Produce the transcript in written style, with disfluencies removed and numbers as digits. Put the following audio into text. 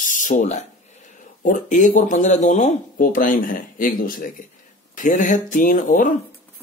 16, और 1 और 15 दोनों को प्राइम है एक दूसरे के। फिर है 3 और